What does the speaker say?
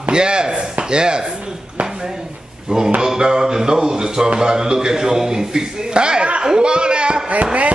Yes, yes. Don't look down your nose at somebody, look at your own feet. Hey, come on now. Amen.